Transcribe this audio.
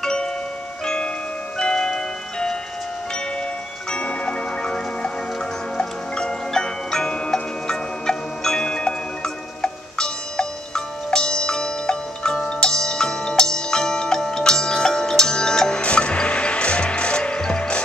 (no speech)